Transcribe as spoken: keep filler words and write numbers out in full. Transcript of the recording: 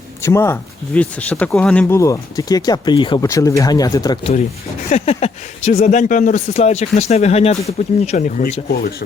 Тьма, дивіться, ще такого не було. Тільки як я приїхав, почали виганяти тракторі. Чи за день, певно, Ростиславич, як почне виганяти, то потім нічого не хоче. Ніколи ще.